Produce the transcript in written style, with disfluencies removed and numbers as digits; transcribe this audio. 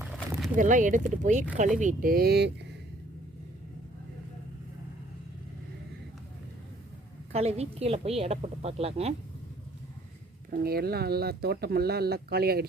இதெல்லாம் எடுத்துகிட்டு போய் கழுவிட்டு கழுவி கீழே போய் எடை போட்டு பார்க்கலாங்க. அப்புறங்க எல்லாம் தோட்டமெல்லாம் எல்லாம் காலி ஆகிடுச்சு.